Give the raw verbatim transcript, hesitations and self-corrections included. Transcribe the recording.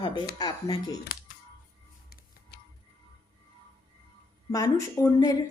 হবে আপনাকেই। মানুষ অন্যের।